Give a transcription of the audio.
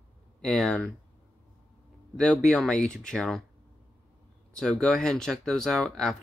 And they'll be on my YouTube channel. So go ahead and check those out after.